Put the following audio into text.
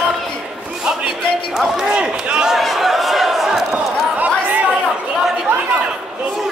Abdi,